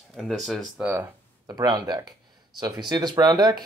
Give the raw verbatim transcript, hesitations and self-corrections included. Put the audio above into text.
And this is the, the brown deck. So if you see this brown deck,